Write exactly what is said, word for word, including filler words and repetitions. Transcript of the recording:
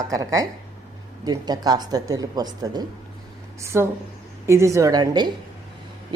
కాకరకాయ దీంట్లో కాస్త తెలుపు వస్తుంది. సో ఇది చూడండి.